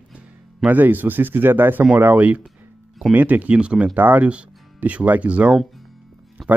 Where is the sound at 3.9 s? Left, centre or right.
Right.